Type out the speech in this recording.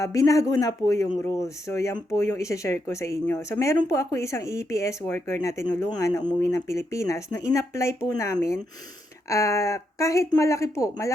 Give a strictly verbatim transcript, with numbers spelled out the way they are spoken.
Binago na po yung rules. So, yan po yung isa-share ko sa inyo. So, meron po ako isang E P S worker na tinulungan na umuwi ng Pilipinas. Nung in-apply po namin, uh, kahit malaki po, malaki